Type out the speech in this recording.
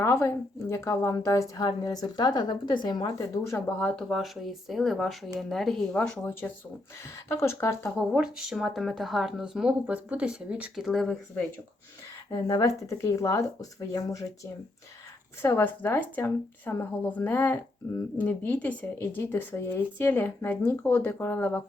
Яка вам дасть гарний результат, але буде займати дуже багато вашої сили, вашої енергії, вашого часу. Також карта говорить, що матимете гарну змогу позбутися від шкідливих звичок, навести такий лад у своєму житті. Все у вас вдасться. Саме головне, не бійтеся, ідіть до своєї цілі. На дні колоди королева.